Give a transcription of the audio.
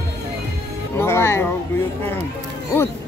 No lie. Do your thing. Ooh.